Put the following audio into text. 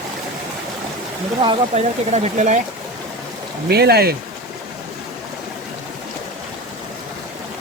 मित्रांनो, हा बघा पहिला खेकडा भेटलेला आहे, मेल आहे.